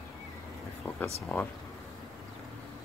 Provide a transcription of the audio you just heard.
Focus more.